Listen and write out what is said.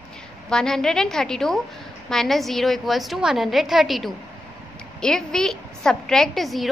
132 minus 0 equals to 132. If we subtract 0